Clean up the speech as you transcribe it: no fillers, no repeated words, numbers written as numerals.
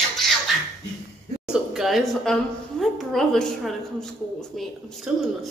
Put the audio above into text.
So guys, my brother's trying to come school with me. I'm still in the